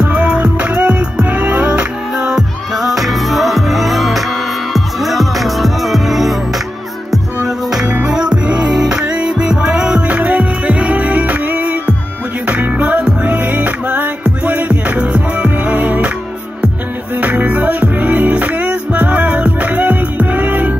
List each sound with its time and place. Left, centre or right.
0.0 s music: centre
7.4 s music: centre; by 16.1 s right
17.2 s music: right